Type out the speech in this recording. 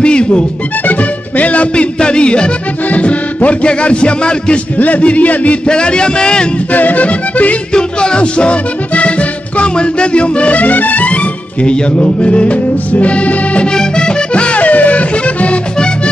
Vivo me la pintaría, porque a García Márquez le diría literariamente: pinte un corazón como el de Diomedes, que ella lo merece. ¡Ay!